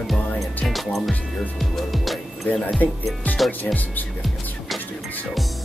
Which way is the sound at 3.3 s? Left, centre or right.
Left.